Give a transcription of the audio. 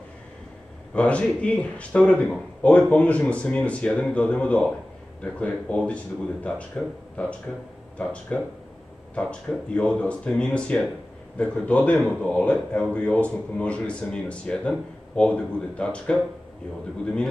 Važi i šta uradimo? Ovo pomnožimo sa minus 1 i dodajemo dole. Dakle, ovde će da bude tačka, tačka, tačka, tačka i ovde ostaje minus 1. Dakle, dodajemo dole, evo ga, i ovo smo pomnožili sa minus 1, ovde bude tačka i ovde bude minus.